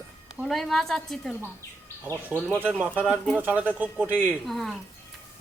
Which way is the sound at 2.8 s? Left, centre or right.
Centre.